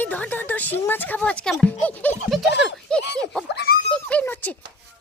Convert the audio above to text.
ধর ধর ধর, শিং মাছ খাবো আজকে আমরা। এই, এই, এই, চলে গেল। এই, এই, বাবা, এই, এই, নড়ছে।